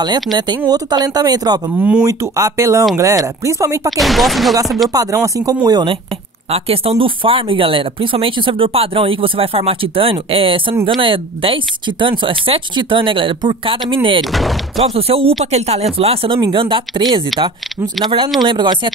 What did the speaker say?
Talento, né? Tem um outro talento também, tropa. Muito apelão, galera. Principalmente pra quem gosta de jogar servidor padrão, assim como eu, né? A questão do farm, galera. Principalmente no servidor padrão aí que você vai farmar titânio. Se eu não me engano é 10 titânios, é 7 titânio, né, galera? Por cada minério. Tropa, se você upa aquele talento lá, se eu não me engano, dá 13, tá? Na verdade, não lembro agora se é.